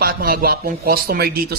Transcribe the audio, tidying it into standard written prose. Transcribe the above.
At mga gwapong customer dito.